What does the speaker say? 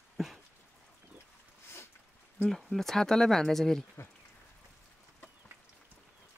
ल ल छातालाई बाँध्दैछ फेरि।